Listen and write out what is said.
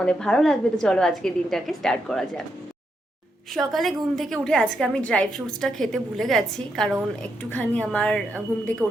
ভালো লাগবে। তো চলো আজকে দিনটাকে স্টার্ট করা যাক। সকালে ঘুম থেকে উঠে আজকে আমি ড্রাই ফ্রুটসটা খেতে ভুলে গেছি, কারণ একটুখানি আমার ঘুম থেকে।